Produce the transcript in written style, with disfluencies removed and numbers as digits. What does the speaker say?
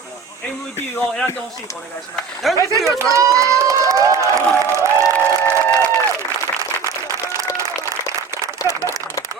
MVP を選んでほしい子お願いします。